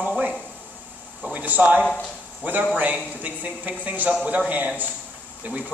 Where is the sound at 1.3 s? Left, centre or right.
Right.